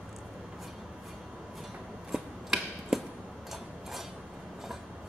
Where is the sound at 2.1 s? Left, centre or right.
Centre.